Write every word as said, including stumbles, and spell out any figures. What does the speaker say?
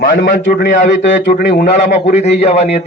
માંડ માંડ ચૂંટણી આવી તો એ ચૂંટણી ઉનાળામાં પૂરી થઈ જવાની હતી.